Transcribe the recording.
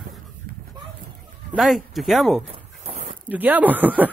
Dai, giochiamo. Giochiamo.